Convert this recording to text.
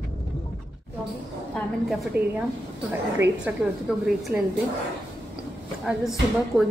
तो अभी I am in cafeteria, तो ग्रेप्स रखे हुए थे तो ग्रेप्स ले लेते। आज सुबह कोई।